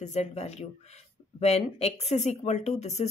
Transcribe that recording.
The z value. When x is equal to, this is